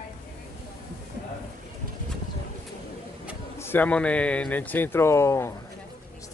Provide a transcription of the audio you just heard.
Siamo nel centro.